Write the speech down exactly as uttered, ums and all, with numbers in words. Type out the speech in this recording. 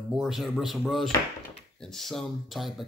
Boar's Head bristle brush and some type of